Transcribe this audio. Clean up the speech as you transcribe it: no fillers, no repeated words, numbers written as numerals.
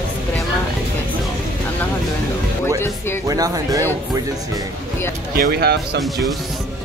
Crema and queso. I'm not Honduran though. We're just here. We're not Honduran, we're just here. Yeah. Here we have some juice.